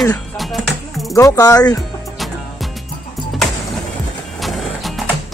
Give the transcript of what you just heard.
Go, Carl.